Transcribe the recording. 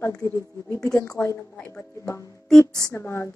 Pagre-review. Bibigyan ko kayo ng mga iba't ibang tips na mga